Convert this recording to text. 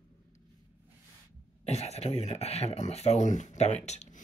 In fact, I don't even have it on my phone, damn it.